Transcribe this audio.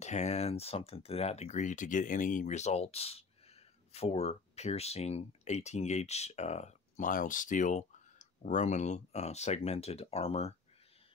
10, something to that degree, to get any results for piercing 18 gauge mild steel Roman segmented armor.